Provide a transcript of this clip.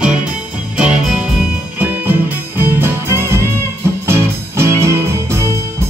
(no speech)